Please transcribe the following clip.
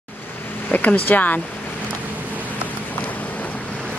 Here comes John.